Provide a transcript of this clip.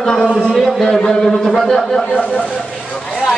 Nongkrong di sini biar lebih cepat ya.